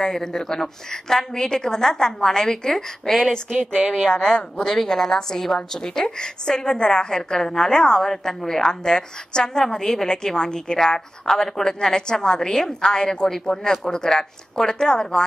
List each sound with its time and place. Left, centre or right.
0.0 s a woman's voice: centre
4.0 s a woman's voice: centre
13.3 s a woman's voice: centre